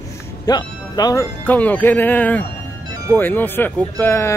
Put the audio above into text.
Ja, da kan dere gå inn og søke opp.